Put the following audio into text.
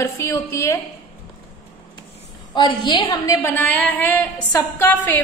बर्फी होती है। और ये हमने बनाया है सबका।